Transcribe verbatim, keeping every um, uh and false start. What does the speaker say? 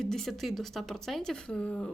Від десяти до ста відсотків.